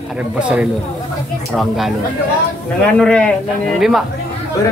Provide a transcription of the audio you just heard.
Ada bos, Lur. Rongga, Lur. Nang anu, rè, nang Lima.